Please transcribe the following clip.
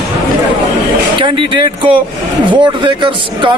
Candidate को vote देकर।